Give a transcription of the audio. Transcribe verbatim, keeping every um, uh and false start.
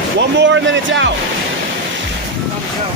One more and then it's out.